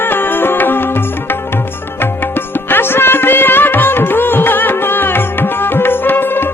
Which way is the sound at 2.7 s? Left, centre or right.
Left.